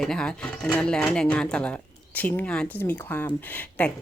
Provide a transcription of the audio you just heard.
นะคะ ดังนั้นแล้วเนี่ยงานแต่ละชิ้นงานจะมีความแตก